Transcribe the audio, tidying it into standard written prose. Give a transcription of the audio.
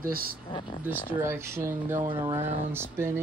This direction, going around, spinning.